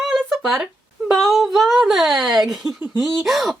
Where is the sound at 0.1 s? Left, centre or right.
Centre.